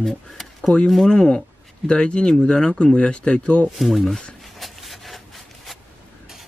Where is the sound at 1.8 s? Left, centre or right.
Left.